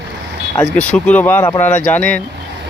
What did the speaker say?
আজকে শুক্রবার, আপনারা জানেন।